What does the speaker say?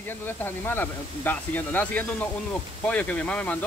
Siguiendo de estas animales, andaba siguiendo unos pollos que mi mamá me mandó.